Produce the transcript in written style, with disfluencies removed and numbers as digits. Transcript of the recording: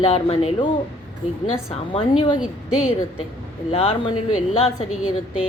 ಎಲ್ಲರ ಮನೇಲೂ ವಿಘ್ನ ಸಾಮಾನ್ಯವಾಗಿ ಇದ್ದೇ ಇರುತ್ತೆ. ಎಲ್ಲರ ಮನೇಲೂ ಎಲ್ಲ ಸರಿ ಇರುತ್ತೆ.